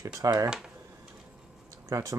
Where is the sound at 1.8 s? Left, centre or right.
Right.